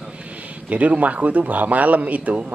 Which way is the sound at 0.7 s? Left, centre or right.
Right.